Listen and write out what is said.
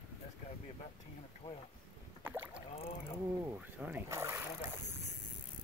That's got to be about 10 or 12. Oh, no. Oh, Sonny. Come back, come back.